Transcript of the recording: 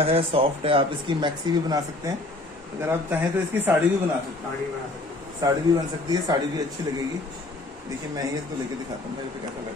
है, सॉफ्ट है। आप इसकी मैक्सी भी बना सकते हैं, अगर आप चाहें तो इसकी साड़ी भी बना सकते हैं। साड़ी भी बन सकती है, साड़ी भी अच्छी लगेगी। देखिए मैं ही इसको लेके दिखाता हूँ मेरे पे कैसा लगता है।